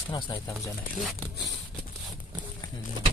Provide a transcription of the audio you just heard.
Hammasini aytamiz yana shu.